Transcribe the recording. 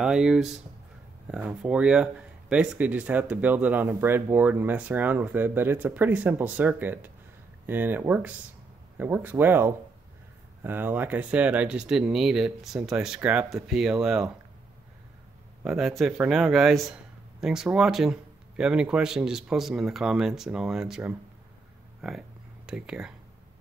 Values for you. Basically just have to build it on a breadboard and mess around with it, but it's a pretty simple circuit and it works well. Like I said, I just didn't need it since I scrapped the PLL. But that's it for now, guys. Thanks for watching. If you have any questions, just post them in the comments and I'll answer them. All right, take care.